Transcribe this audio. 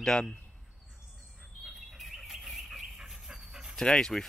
Today's we